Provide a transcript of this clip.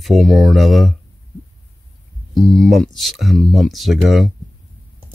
Form or another months and months ago.